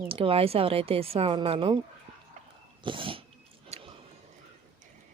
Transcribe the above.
Voice ఎవరైతే ఇస్తూ ఉన్నాను.